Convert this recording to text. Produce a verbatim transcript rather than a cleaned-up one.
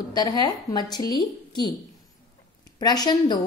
उत्तर है मछली की। प्रश्न दो।